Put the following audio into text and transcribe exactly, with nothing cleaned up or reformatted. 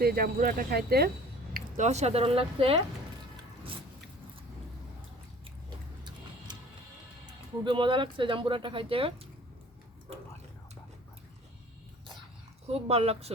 এই জাম্বুরাটা খাইতে তো অসাধারণ লাগছে, খুবই মজা লাগছে জাম্বুরাটা খাইতে, খুব ভালো লাগছে।